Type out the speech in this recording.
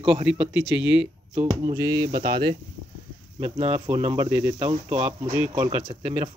को हरी पत्ती चाहिए तो मुझे बता दे, मैं अपना फ़ोन नंबर दे देता हूँ, तो आप मुझे कॉल कर सकते हैं। मेरा।